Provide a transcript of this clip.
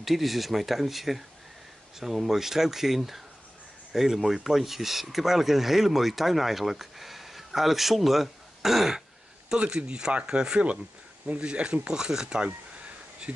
Dit is dus mijn tuintje. Er staat een mooi struikje in. Hele mooie plantjes. Ik heb eigenlijk een hele mooie tuin eigenlijk. Eigenlijk zonde dat ik dit niet vaak film. Want het is echt een prachtige tuin.